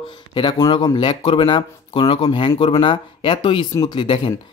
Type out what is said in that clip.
এটা কোনো রকম ল্যাগ করবে না, কোনো রকম হ্যাং করবে না, এত স্মুথলি দেখেন।